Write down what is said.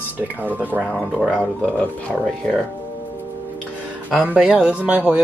Stick out of the ground or out of the pot right here. But yeah, this is my Hoya